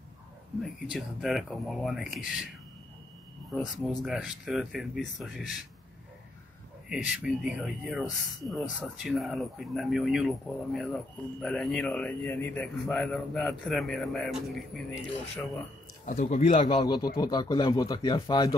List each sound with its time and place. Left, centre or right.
0.6 s a man's voice: centre
3.5 s a man's voice: centre
6.9 s a man's voice: centre
16.1 s speech: left